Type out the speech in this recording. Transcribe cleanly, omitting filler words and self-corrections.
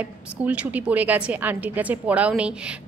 School ছুটি পড়ে গেছে, আন্টির কাছে পড়াও নেই।